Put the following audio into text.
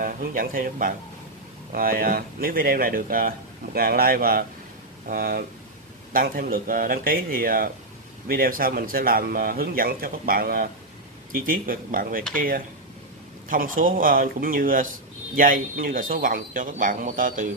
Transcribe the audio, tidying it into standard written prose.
Hướng dẫn thêm cho các bạn. Rồi nếu video này được 1.000 like và tăng thêm lượt đăng ký thì video sau mình sẽ làm hướng dẫn cho các bạn chi tiết về các bạn về cái thông số cũng như dây cũng như là số vòng cho các bạn motor từ.